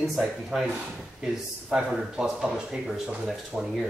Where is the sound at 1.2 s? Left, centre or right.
Centre.